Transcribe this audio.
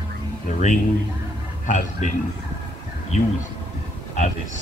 The ring has been used as a